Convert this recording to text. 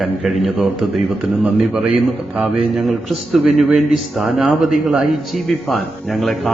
കഴിഞ്ഞതോർത്ത് ദൈവത്തിന് നന്ദി പറയുന്നു. കർത്താവെ, ഞങ്ങൾ ക്രിസ്തുവിനു വേണ്ടി സ്ഥാനാപതികളായി ജീവിപ്പാൻ ഞങ്ങളെ.